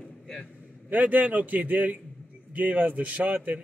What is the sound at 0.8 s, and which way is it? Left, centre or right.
Speech, right.